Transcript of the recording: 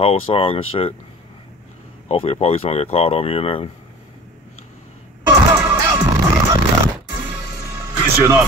Whole song and shit. Hopefully the police don't get called on me or nothing.